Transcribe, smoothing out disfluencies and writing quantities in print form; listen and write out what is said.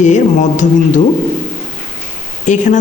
এর মধ্যবিন্দু। এখানে।